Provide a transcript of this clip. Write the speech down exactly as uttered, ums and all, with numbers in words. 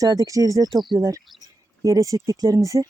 Dışarıdaki cevizleri topluyorlar. Yere siktiklerimizi.